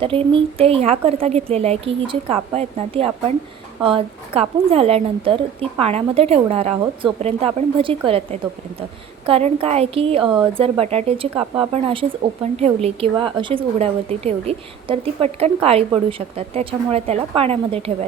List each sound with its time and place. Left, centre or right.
0.0 s a woman's voice: centre